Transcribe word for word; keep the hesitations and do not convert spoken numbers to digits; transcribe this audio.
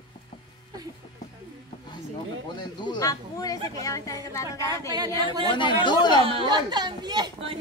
Ay, no, me ponen dudas. Apúrese que ya me están dando ganas de Me ponen dudas, me voy. Yo también.